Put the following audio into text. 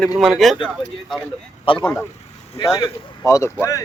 ఇప్పుడు మనకి 11 ఇంకా పావు తక్కువ.